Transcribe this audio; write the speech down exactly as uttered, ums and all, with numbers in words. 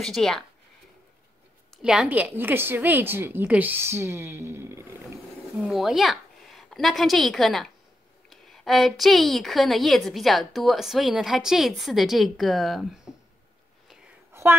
是这样，两点，一个是位置，一个是模样。那看这一颗呢，呃，这一颗呢叶子比较多，所以呢，它这次的这个花。